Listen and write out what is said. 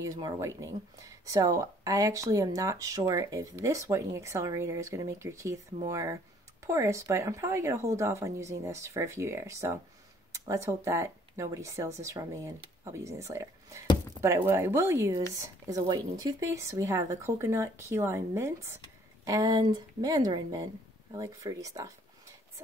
Use more whitening. So I actually am not sure if this whitening accelerator is going to make your teeth more porous, but I'm probably going to hold off on using this for a few years. So let's hope that nobody steals this from me and I'll be using this later. But what I will use is a whitening toothpaste. We have the coconut key lime mint and mandarin mint. I like fruity stuff.